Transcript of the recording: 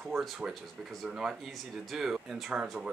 Chord switches because they're not easy to do in terms of what